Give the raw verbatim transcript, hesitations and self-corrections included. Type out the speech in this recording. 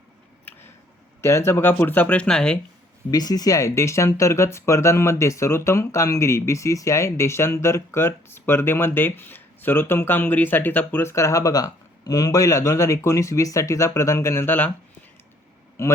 त्यानंतर बघा, पुढचा प्रश्न आहे, B C C I देशांतर्गत स्पर्धांमध्ये सर्वोत्तम कामगिरी. B C C I देशांतर्गत स्पर्धेमध्ये सर्वोत्तम कामगिरीसाठीचा पुरस्कार हा बघा मुंबईला दोन हजार एकोणीस वीससाठीचा प्रदान करण्यात आला.